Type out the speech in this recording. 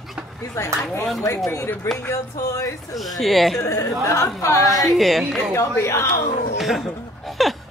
He's like, I can't wait for you to bring your toys to the dog park. Yeah. It's gonna be on.